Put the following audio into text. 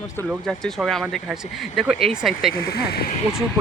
সমস্ত লোক যাচ্ছে, সবাই আমাদের হাসছে। দেখো এই সাইডটায় কিন্তু হ্যাঁ প্রচুর।